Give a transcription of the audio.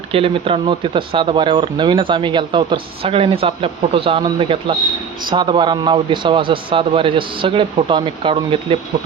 केले मित्रांनो. तिथं सातबाऱ्यावर नवीनच आम्ही गेलतो, तर सगळ्यांनीच आपल्या फोटोचा आनंद घेतला. सातबारा नाव दिसावं असं सातबाऱ्याचे सगळे फोटो आम्ही काढून घेतले. फोटो.